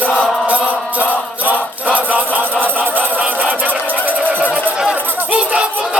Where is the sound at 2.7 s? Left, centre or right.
Right.